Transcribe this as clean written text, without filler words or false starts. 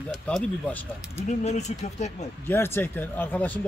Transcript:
Tadı bir başka. Günün menüsü köfte ekmek. Gerçekten arkadaşım.